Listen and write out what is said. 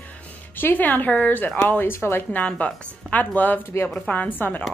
She found hers at Ollie's for like $9. I'd love to be able to find some at